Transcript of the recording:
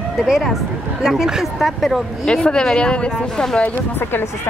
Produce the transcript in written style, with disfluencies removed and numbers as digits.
De veras, la gente está pero bien. Eso debería de decírselo a ellos, no sé qué les están.